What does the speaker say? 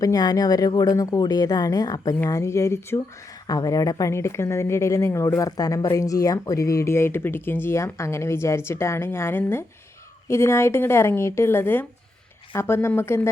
അപ്പം ഞാനും അവരുടെ കൂടെ ഒന്ന് കൂടിയതാണ്. അപ്പം ഞാൻ വിചാരിച്ചു അവരവിടെ പണിയെടുക്കുന്നതിന്റെ ഇടയിൽ നിങ്ങളോട് വർത്തമാനം പറയുകയും ചെയ്യാം, ഒരു വീഡിയോ ആയിട്ട് പിടിക്കുകയും ചെയ്യാം. അങ്ങനെ വിചാരിച്ചിട്ടാണ് ഞാനിന്ന് ഇതിനായിട്ട് ഇങ്ങോട്ട് ഇറങ്ങിയിട്ടുള്ളത്. അപ്പം നമുക്ക്.